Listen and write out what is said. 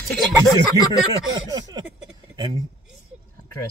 And Chris.